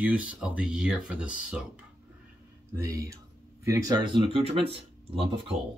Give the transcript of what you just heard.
Use of the year for this soap. The Phoenix Artisan Accoutrements Lump of Coal.